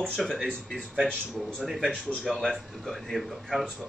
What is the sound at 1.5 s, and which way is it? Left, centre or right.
Speech, centre.